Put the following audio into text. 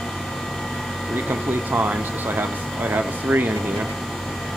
3 complete times, because I have a 3 in here.